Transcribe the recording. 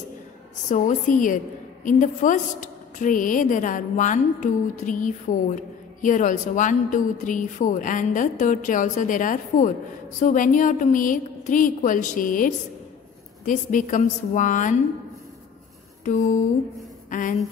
So see here, in the first tray there are 1, 2, 3, 4. Here also 1, 2, 3, 4, and the third tray also there are 4. So when you have to make 3 equal shades, this becomes 1, 2 and